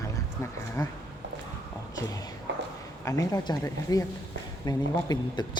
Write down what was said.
รักษ์นะคะ โอเค อันนี้เราจะเรียกในนี้ว่าเป็นตึก